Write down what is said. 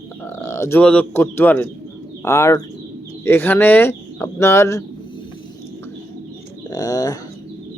যোগাযোগ করতে পারেন। আর এখানে আপনার।